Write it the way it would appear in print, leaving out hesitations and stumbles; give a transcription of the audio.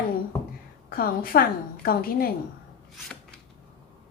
ของฝั่งกองที่หนึ่ง